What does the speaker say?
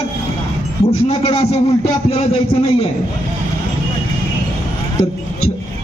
कृष्णाकडे असं उलट आपल्याला जायचं नाहीये. तर.